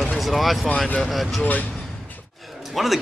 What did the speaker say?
Things that I find a joy. One of the